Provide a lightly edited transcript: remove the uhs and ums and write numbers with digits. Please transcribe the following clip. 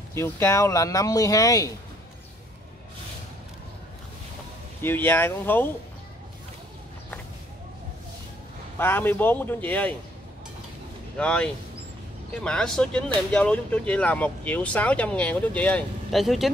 Chiều cao là 52. Chiều dài con thú 34 của chú anh chị ơi. Rồi cái mã số 9 này em giao lưu với chú anh chị là 1.600.000 của chú anh chị ơi. Cây số 9.